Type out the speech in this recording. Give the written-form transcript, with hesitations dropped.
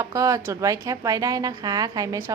ก็จดไว้แคปไว้ได้นะคะ ใครไม่ชอบ